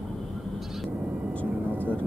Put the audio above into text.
Cimri.